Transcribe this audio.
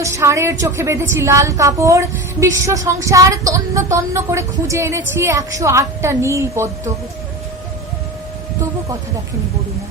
ষাঁড়ের চোখে বেঁধেছি লাল কাপড়, বিশ্ব সংসার তন্ন তন্ন করে খুঁজে এনেছি 108টা নীল পদ্ম। তবু কথা রাখেনি বুড়িমা।